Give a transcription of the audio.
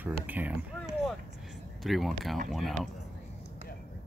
For Cam. 3-1 count, 1 out.